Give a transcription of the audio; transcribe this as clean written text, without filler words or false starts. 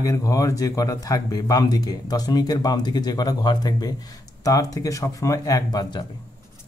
আগের ঘর যে কটা থাকবে বাম দিকে, দশমিকের বাম দিকে যে কটা ঘর থাকবে তার থেকে সবসময় এক বাদ যাবে।